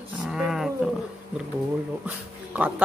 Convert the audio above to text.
Nah, tuh berbulu. Kotor.